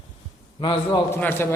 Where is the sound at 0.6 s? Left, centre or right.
Centre.